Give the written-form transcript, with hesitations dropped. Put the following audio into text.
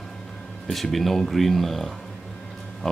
There should be no green.